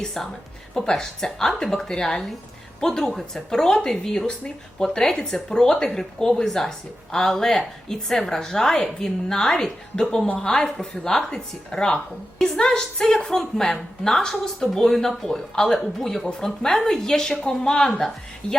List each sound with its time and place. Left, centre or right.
0.0 s a woman's voice: centre